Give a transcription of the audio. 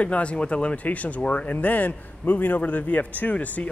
Recognizing what the limitations were, and then moving over to the VF2 to see,